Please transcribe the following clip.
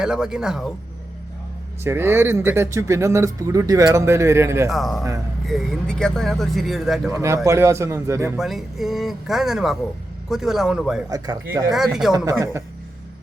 കിന how. ചെറിയൊരു ഹിന്ദി ടച്ചും പിന്നെ ഒന്നാണ് സ്പീഡ് കൂട്ടി വേറെ എന്തായാലും വരികയാണല്ലേ? ഹിന്ദിക്കകത്ത് അതിനകത്തൊരു ചെറിയൊരു ഇതായിട്ട് വന്നതാ. നേപ്പാളി ഭാഷ ഒന്ന് സംസാരിക്കണം. नेपाली ए कहाँ जानुभएको, कति बेला आउनुभयो, കറക്റ്റാ. कहाँदेखि आउनुभएको?